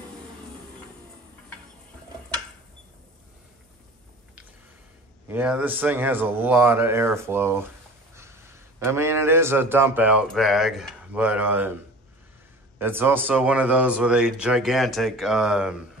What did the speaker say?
Yeah, this thing has a lot of airflow. I mean, it is a dump out bag, but it's also one of those with a gigantic